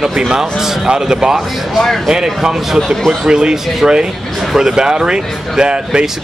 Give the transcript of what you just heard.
Canopy mounts out of the box, and it comes with the quick release tray for the battery that basically